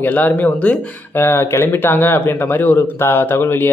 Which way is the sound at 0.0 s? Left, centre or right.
Left.